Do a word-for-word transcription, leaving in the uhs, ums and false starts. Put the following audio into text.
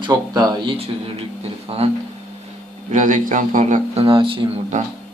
Çok daha iyi çözünürlükleri falan. Biraz ekran parlaklığını açayım buradan.